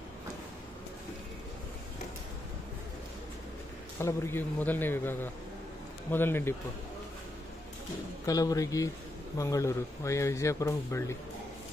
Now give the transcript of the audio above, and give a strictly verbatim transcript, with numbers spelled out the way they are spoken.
ಕಲಬುರಗಿ ಮೊದಲನೇ ವಿಭಾಗ, ಮೊದಲನೇ ಡಿಪೋ, ಕಲಬುರಗಿ ಮಂಗಳೂರು ವಯ ವಿಜಯಪುರ ಹುಬ್ಬಳ್ಳಿ.